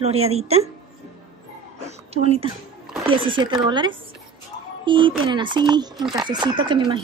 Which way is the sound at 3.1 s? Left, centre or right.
Centre.